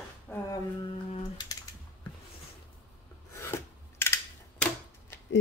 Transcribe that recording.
Et